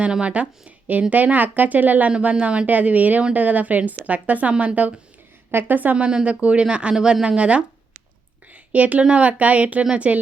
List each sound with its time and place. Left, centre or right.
0.0 s a woman's voice: right
2.3 s a woman's voice: right
5.5 s a woman's voice: right
6.1 s a woman's voice: right